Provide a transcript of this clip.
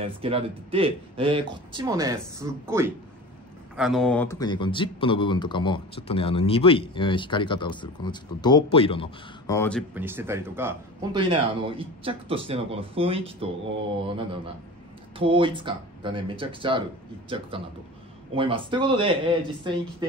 付けられてて、こっちもね、すっごい、特にこのジップの部分とかも、ちょっとね、鈍い光り方をする、このちょっと銅っぽい色のジップにしてたりとか、本当にね、一着としてのこの雰囲気と、なんだろうな、統一感がね、めちゃくちゃある一着かなと思います。ということで、実際に着て